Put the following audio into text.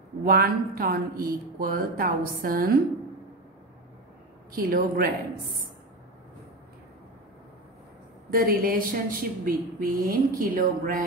1 ton equal 1000 kilograms. The relationship between kilogram